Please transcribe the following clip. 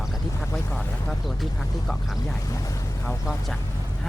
กับที่พักไว้ก่อน แล้วก็ตัวที่พักที่เกาะขามใหญ่เนี่ยเขาก็จะ